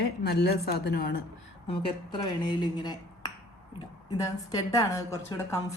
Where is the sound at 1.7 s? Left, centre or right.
Centre.